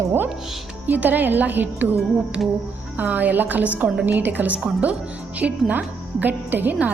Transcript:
ಈ ಥರ ಎಲ್ಲ ಹಿಟ್ಟು, ಉಪ್ಪು ಎಲ್ಲ ಕಲಿಸ್ಕೊಂಡು, ನೀಟಾಗಿ ಕಲಿಸ್ಕೊಂಡು ಹಿಟ್ಟನ್ನ ಗಟ್ಟಿಯಾಗಿ.